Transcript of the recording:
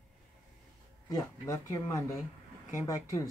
Yeah, left here Monday, came back Tuesday.